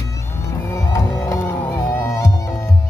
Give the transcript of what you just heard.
(no speech)